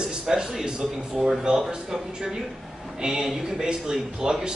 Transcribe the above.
Especially is looking for developers to come contribute, and you can basically plug your